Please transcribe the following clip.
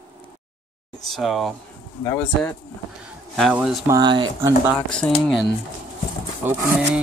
So that was it. That was my unboxing and opening.